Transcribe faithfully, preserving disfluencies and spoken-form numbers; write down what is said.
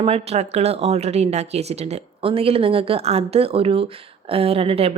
നമ്മൾ ട്രക്കിൾ ഓൾറെഡി ഉണ്ടാക്കി വെച്ചിട്ടുണ്ട്. ഒന്നുകിൽ നിങ്ങൾക്ക് അത് ഒരു രണ്ട് ടേബിൾ.